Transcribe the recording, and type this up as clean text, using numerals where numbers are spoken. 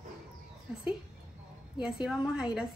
Así. Y así vamos a ir haciendo.